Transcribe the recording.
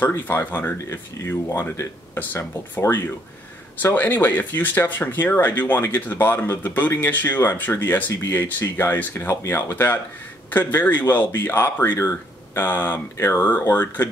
$3,500 if you wanted it assembled for you. So anyway, a few steps from here, I do want to get to the bottom of the booting issue. I'm sure the SEBHC guys can help me out with that. Could very well be operator error, or it could